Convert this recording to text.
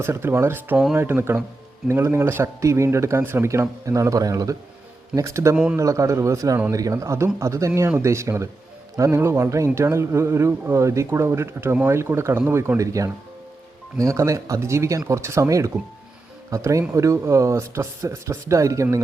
അവസരത്തിൽ വളരെ സ്ട്രോങ് ആയിട്ട് നിൽക്കണം. നിങ്ങൾ നിങ്ങളുടെ ശക്തി വീണ്ടെടുക്കാൻ ശ്രമിക്കണം എന്നാണ് പറയാനുള്ളത്. Next the moon എന്നുള്ള കാർഡ് റിവേഴ്സിലാണ് വന്നിരിക്കുന്നത്. അതും അത് തന്നെയാണ് ഉദ്ദേശിക്കുന്നത്. അത് നിങ്ങൾ വളരെ ഇൻറ്റേർണൽ ഒരു ഇതിൽ കൂടെ ഒരു ടെർമോയിൽ കൂടെ കടന്നു പോയിക്കൊണ്ടിരിക്കുകയാണ്. നിങ്ങൾക്കത് അതിജീവിക്കാൻ കുറച്ച് സമയമെടുക്കും. അത്രയും ഒരു സ്ട്രെസ്ഡ് ആയിരിക്കും നിങ്ങൾ.